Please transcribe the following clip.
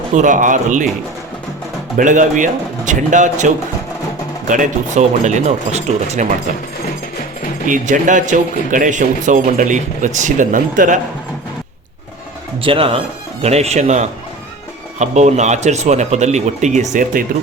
1906ರಲ್ಲಿ ಬೆಳಗಾವಿಯ ಝಂಡಾ ಚೌಕ್ ಗಣೇಶ ಉತ್ಸವ ಮಂಡಳಿಯನ್ನು ಫಸ್ಟು ರಚನೆ ಮಾಡ್ತಾರೆ. ಈ ಝಂಡಾ ಚೌಕ್ ಗಣೇಶ ಉತ್ಸವ ಮಂಡಳಿ ರಚಿಸಿದ ನಂತರ ಜನ ಗಣೇಶನ ಹಬ್ಬವನ್ನು ಆಚರಿಸುವ ನೆಪದಲ್ಲಿ ಒಟ್ಟಿಗೆ ಸೇರ್ತಾಯಿದ್ರು.